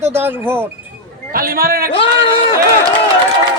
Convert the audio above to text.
10 vote. তালি মারেন।